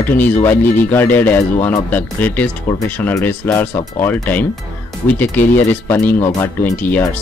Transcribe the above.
Orton is widely regarded as one of the greatest professional wrestlers of all time, with a career spanning over 20 years.